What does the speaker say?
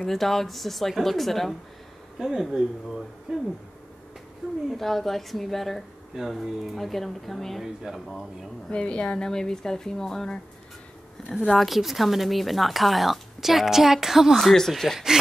The dog's just like looks at him. Come here, baby boy. Come here. Come here. The dog likes me better. Come here. I'll get him to come here. Maybe he's got a mommy owner. Maybe, yeah, no, maybe he's got a female owner. The dog keeps coming to me, but not Kyle. Jack, Jack, come on. Seriously, Jack.